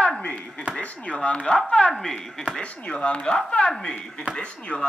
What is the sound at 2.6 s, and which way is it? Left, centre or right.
Speech, left.